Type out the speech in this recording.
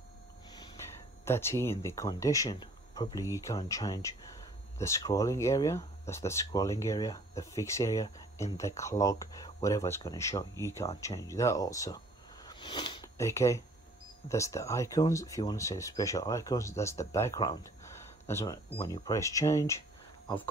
That's here in the condition. Probably you can change the scrolling area. That's the scrolling area, the fixed area, and the clock, whatever it's going to show. You can't change that also. Okay, that's the icons. If you want to say special icons, that's the background. That's when you press change, I've